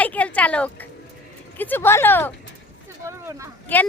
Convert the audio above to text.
Cycle চালক, কিছু বলো। বলবো না। কেন?